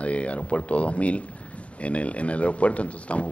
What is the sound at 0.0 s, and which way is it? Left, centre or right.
Speech, left.